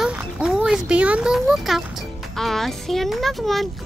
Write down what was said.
Always be on the lookout. I see another one.